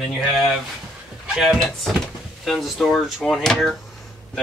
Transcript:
Then you have cabinets, tons of storage, one here.